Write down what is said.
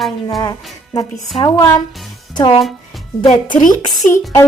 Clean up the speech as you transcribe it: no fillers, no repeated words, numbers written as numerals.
Fajne napisałam. To The Trixie.